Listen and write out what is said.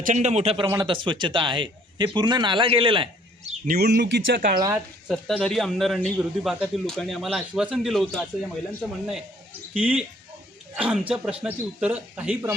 प्रचंड मोठ्या प्रमाणात अस्वच्छता आहे. हे पूर्ण नाला गेलेला आहे. निवडणुकीच्या काळात सत्ताधारी आमदारांनी, विरोधी भागातील लोकांनी आम्हाला आश्वासन दिलं होतं, असं या महिलांचं म्हणणं आहे की आमच्या प्रश्नाची उत्तरं काही प्रमाणात.